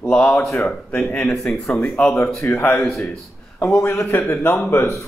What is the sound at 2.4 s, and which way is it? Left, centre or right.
Speech, left.